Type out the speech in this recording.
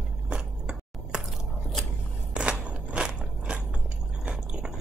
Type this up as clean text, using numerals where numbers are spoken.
(no speech)